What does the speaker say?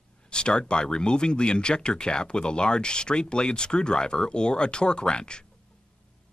Start by removing the injector cap with a large straight blade screwdriver or a torque wrench.